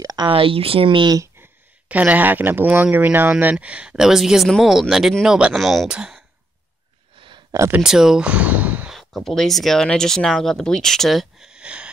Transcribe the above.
You hear me kind of hacking up a lung every now and then. That was because of the mold, and I didn't know about the mold up until a couple days ago, and I just now got the bleach to